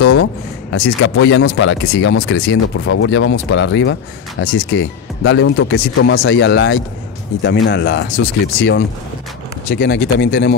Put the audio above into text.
Todo. Así es que apóyanos para que sigamos creciendo, por favor, ya vamos para arriba. Así es que dale un toquecito más ahí al like y también a la suscripción. Chequen, aquí también tenemos.